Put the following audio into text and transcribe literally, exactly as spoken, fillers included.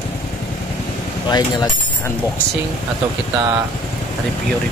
lainnya lagi, unboxing atau kita review-review.